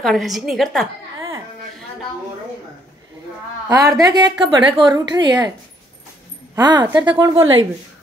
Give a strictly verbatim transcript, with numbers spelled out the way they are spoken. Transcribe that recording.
खाने का जी नहीं करता। और देख एक भड़क और उठ रही है। हाँ तेरे तो कौन बोला ही?